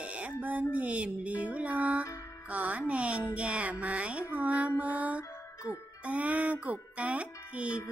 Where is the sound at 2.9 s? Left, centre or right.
Right.